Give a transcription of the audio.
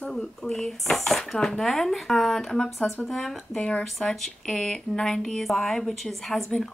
Absolutely stunning, and I'm obsessed with them. They are such a 90s vibe, which has been